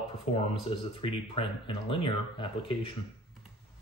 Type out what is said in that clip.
Performs as a 3D print in a linear application.